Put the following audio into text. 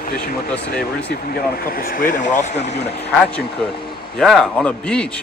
Fishing with us today. We're gonna see if we can get on a couple squid, and we're also gonna be doing a catch and cook. Yeah, on a beach.